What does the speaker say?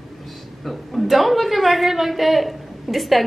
Don't look at my hair like that. This that.